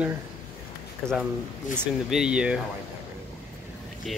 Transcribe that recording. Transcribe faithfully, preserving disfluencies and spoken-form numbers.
Because I'm it's in the video. I like that red one. Yeah.